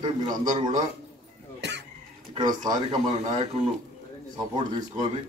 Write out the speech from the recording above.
మీరు అందరూ కూడా ఇక్కడ స్థానిక మన నాయకులను సపోర్ట్ తీసుకొని.